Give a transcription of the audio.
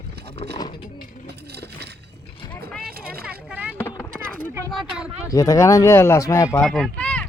జీతగానం చేయాలి లక్ష్మయ్య పాపం.